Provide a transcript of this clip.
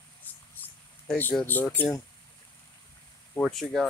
Hey, good looking. What you got